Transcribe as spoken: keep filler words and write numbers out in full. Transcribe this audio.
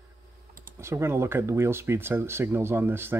So we're gonna look at the wheel speed signals on this thing.